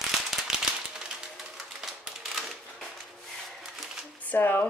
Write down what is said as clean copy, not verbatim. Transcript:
So